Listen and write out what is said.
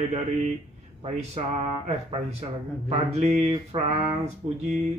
Dari Paisa lagi, Padli, Franz, Puji.